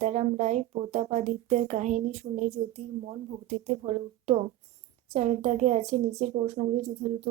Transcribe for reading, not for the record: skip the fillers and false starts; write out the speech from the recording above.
রায় প্রতাপাদিত্যের কাহিনী শুনে জ্যোতির মন ভক্তিতে ভরে উঠত। চারের দাগে আছে নিচের প্রশ্নগুলি যথাযথ।